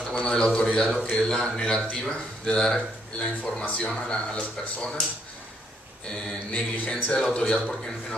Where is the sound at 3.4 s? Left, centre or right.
Left.